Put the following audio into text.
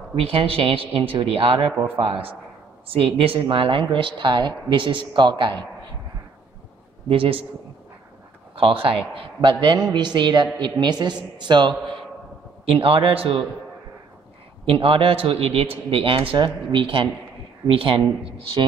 We can change into the other profiles. See, this is my language, Thai. This is กอไก่ This is ขอไข่ But then we see that it misses. So in order to edit the answer, we can change.